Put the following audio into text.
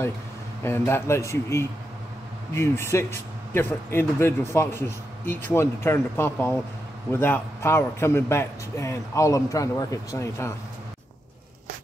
And that lets you use 6 different individual functions, each one to turn the pump on without power coming back and all of them trying to work at the same time.